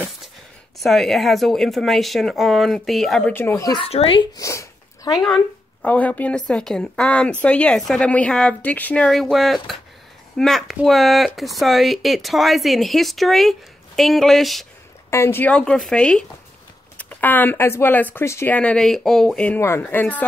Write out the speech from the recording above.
So it has all information on the Aboriginal history. Hang on, I'll help you in a second. So then we have dictionary work, map work. So it ties in history, English, and geography, as well as Christianity all in one. And so